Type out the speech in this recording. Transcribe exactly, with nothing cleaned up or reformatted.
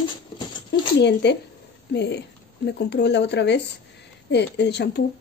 Un cliente me, me compró la otra vez eh, el shampoo.